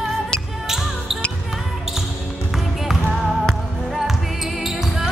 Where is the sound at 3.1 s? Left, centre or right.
Centre.